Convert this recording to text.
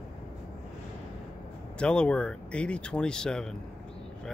Delaware 8027.